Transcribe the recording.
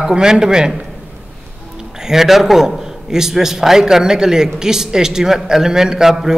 Document में header को specify करने के लिए किस HTML element का प्रयोग।